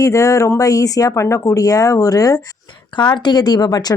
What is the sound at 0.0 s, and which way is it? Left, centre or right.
Speech, left.